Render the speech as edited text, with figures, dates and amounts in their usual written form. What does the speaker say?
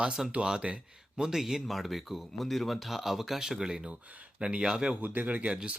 ಪಾಸಂತೂ ಆದೆ, ಮುಂದೆ ಏನು ಮಾಡಬೇಕು, ಮುಂದಿರುವಂತಹ ಅವಕಾಶಗಳೇನು, ನಾನು ಯಾವ್ಯಾವ ಹುದ್ದೆಗಳಿಗೆ ಅರ್ಜಿ.